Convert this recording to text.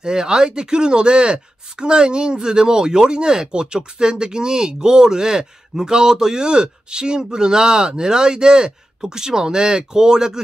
空いてくるので、少ない人数でもよりね、こう直線的にゴールへ向かおうというシンプルな狙いで、徳島をね、攻略。